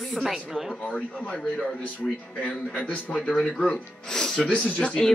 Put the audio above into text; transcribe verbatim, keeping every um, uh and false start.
Snake Jessica were already on my radar this week, and at this point they're in a group. So this is just even.